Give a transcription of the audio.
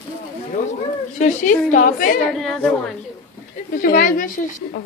Should she stop it? Start another one. Mr. Wise, Mr.